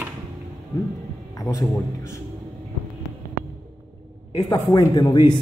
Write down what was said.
A 12 voltios. Esta fuente nos dice